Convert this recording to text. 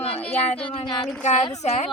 యాజమాన్యానికి కాదు సార్.